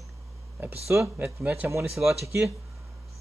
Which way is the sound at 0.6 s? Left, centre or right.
Right.